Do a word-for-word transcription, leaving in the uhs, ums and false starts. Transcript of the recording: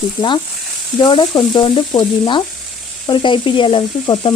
ஊற்றிக்கலாம். இதோட கொஞ்சோண்டு புதினா, ஒரு கைப்பிடி அளவுக்கு கொத்தமல்லி.